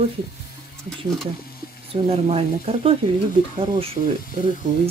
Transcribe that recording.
В общем-то, все нормально. Картофель любит хорошую рыхлую.